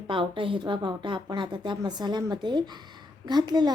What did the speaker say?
पावटा, हिरवा पावटा आपण आता त्या मसाल्यामध्ये घातलेला.